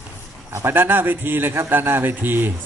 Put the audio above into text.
ไปด้านหน้าเวทีเลยครับด้านหน้าเวที